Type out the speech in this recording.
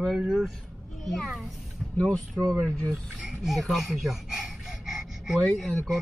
Strawberry juice? Yes. No strawberry juice in the coffee shop. Wait and go.